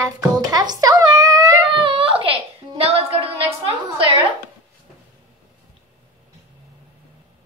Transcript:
Half gold, half silver. Okay, now let's go to the next one, Clara.